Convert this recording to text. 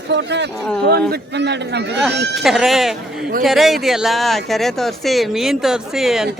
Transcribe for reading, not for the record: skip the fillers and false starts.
Phone ಬಿಟ್ಟು ಬಂದಾಳ್ರಿ ನಮ್ಮ. ಕೆರೆ ಇದೆಯಲ್ಲ, ಕೆರೆ ತೋರಿಸಿ, ಮೀನು ತೋರಿಸಿ ಅಂತ.